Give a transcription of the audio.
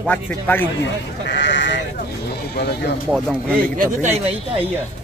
400 paguinha. Tem um bodão grande aqui também. Aí, tá aí, ó.